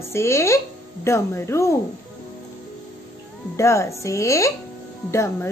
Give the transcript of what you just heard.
से डमरू, ड से डमरू।